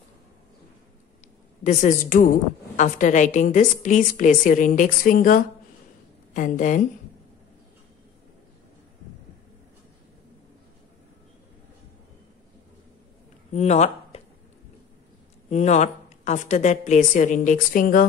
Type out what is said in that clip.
This is do. After writing this, please place your index finger and then not, not. After that, place your index finger.